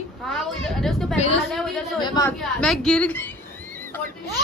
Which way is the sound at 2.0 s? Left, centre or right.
Centre.